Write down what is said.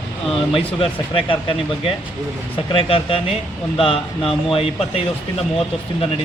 ಮೈಸೂರು ಸಕ್ಕರೆ ಕಾರ್ಖಾನೆ ಬಗ್ಗೆ, ಸಕ್ಕರೆ ಕಾರ್ಖಾನೆ ಒಂದು ನಾವು 25 ವರ್ಷದಿಂದ 30 ವರ್ಷದಿಂದ ನಡೀತಾ.